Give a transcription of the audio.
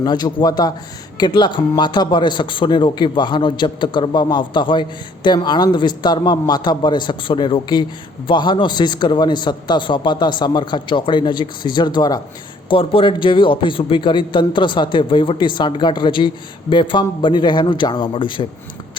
ન ચૂકવાતા કેટલાક માથાભારે શખ્સોને રોકી વાહનો જપ્ત કરવામાં આવતા હોય તેમ આણંદ વિસ્તારમાં માથાભારે શખ્સોને રોકી વાહનો સીઝ કરવાની સત્તા સોંપાતા સામરખા ચોકડી નજીક સીઝર દ્વારા કોર્પોરેટ જેવી ઓફિસ ઊભી કરી તંત્ર સાથે વહીવટી સાંઠગાંઠ રચી બેફામ બની રહ્યાનું જાણવા મળ્યું છે.